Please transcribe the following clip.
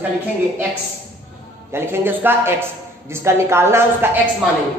लिखेंगे x, क्या लिखेंगे उसका x, जिसका निकालना है उसका x मानेंगे।